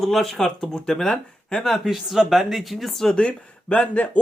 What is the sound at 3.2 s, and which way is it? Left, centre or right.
Speech, left.